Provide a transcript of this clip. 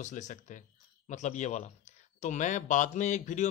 ले सकते हैं, मतलब ये वाला। तो मैं बाद में एक वीडियो।